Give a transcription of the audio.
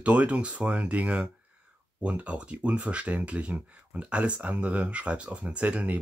Bedeutungsvollen Dinge und auch die unverständlichen und alles andere schreib's auf einen Zettel neben.